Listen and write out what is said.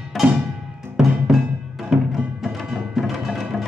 (no speech)